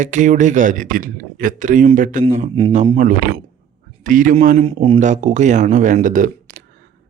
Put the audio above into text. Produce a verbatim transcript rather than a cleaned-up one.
കെയുടെ കാര്യത്തിൽ എത്രയും പെട്ടെന്ന് നമ്മളൊരു തീരുമാനം ഉണ്ടാക്കുകയാണ് വേണ്ടത്.